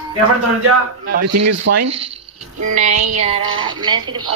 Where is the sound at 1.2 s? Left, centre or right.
Right.